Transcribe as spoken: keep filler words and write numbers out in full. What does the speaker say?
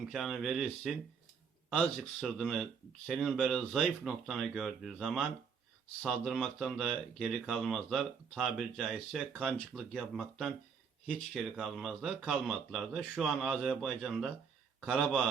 İmkanı verirsin. Azıcık sırtını senin böyle zayıf noktanı gördüğü zaman saldırmaktan da geri kalmazlar. Tabiri caizse kancıklık yapmaktan hiç geri kalmazlar. Kalmadılar da. Şu an Azerbaycan'da Karabağ